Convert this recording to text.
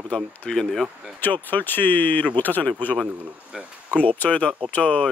부담 들겠네요. 네. 직접 설치를 못 하잖아요, 보조받는 거는. 네. 그럼 업자에다